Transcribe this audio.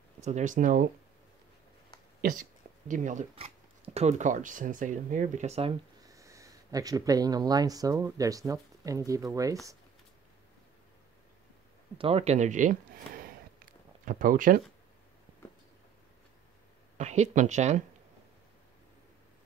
So there's no... Just give me all the code cards and save them here, because I'm actually playing online, so there's not any giveaways. Dark Energy, a Potion, a Hitmonchan.